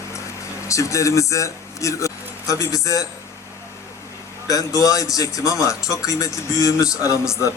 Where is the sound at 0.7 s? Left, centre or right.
Left.